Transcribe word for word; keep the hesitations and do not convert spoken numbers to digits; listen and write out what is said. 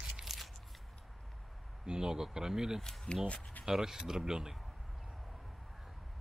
Много карамели, но арахис дробленый.